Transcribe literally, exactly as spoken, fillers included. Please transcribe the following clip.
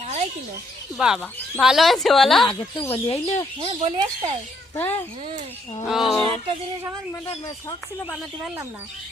আড়াই কিলো। বাবা, ভালো হয়েছে বলো। আগে তো বলি আইলো। হ্যাঁ, বলি একটাই। হ্যাঁ। হ্যাঁ, একটা জিনিস আমার মানে শখ ছিল, বানাতে পারলাম না।